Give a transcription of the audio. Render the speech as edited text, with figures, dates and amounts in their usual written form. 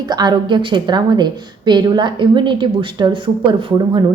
आरोग्य क्षेत्रामध्ये पेरूला immunity booster superfood म्हणून.